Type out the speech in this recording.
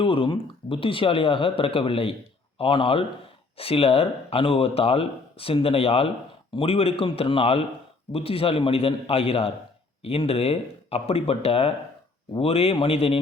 எல்லோரும் புத்திசாலியாக பிறக்கவில்லை. ஆனால் சிலர் அனுபவத்தால், சிந்தனையால், முடிவெடுக்கும் திறனால் புத்திசாலி மனிதன் ஆகிறார். இன்று அப்படிப்பட்ட ஒரே மனிதனின்.